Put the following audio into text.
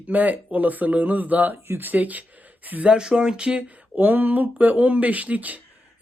Gitme olasılığınız da yüksek. Sizler şu anki 10'luk ve 15'lik